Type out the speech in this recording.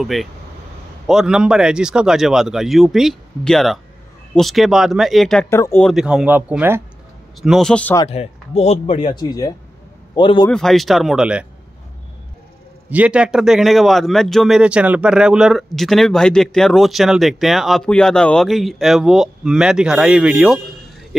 रुपये। और नंबर है जी इसका गाजियाबाद का UP 11। उसके बाद मैं एक ट्रैक्टर और दिखाऊंगा आपको मैं, 960 है, बहुत बढ़िया चीज़ है और वो भी 5 स्टार मॉडल है। ये ट्रैक्टर देखने के बाद मैं जो मेरे चैनल पर रेगुलर जितने भी भाई देखते हैं, रोज़ चैनल देखते हैं, आपको याद आएगा कि वो मैं दिखा रहा ये वीडियो।